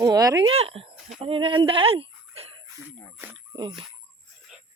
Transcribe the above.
Oh, ari nga. Ari na ang daan. Oh.